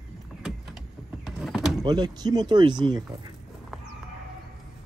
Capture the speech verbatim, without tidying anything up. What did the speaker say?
Olha que motorzinho, cara.